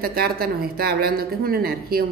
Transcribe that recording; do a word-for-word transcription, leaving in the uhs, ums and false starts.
Esta carta nos está hablando que es una energía un